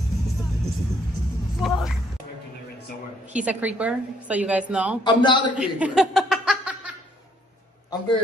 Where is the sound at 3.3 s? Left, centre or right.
Centre.